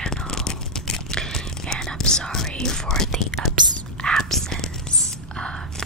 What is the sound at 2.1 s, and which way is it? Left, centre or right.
Whispering, centre.